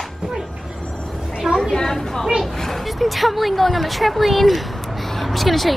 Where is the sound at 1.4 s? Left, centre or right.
Centre.